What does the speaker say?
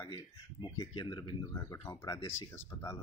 लागि मुख्य केन्द्रबिन्दु भएको ठाउँ प्रादेशिक अस्पताल।